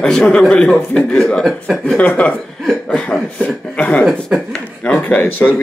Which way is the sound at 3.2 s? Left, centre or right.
Centre.